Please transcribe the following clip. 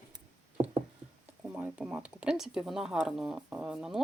Таку маю помадку. В принципі, вона гарно наноситься.